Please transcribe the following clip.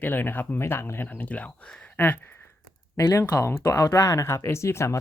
ได้เลยนะครับ มันไม่ต่างกันขนาดนั้นอยู่แล้วอ่ะ ในเรื่องของตัว Ultra นะครับ S23.